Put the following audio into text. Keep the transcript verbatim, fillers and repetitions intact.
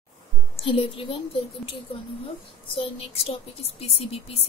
Hello everyone, welcome to EconoHub. So our next topic is P C B. P C